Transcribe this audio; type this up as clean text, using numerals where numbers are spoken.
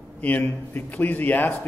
In Ecclesiastes.